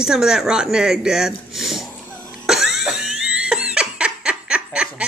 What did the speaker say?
Some of that rotten egg, Dad. Have some.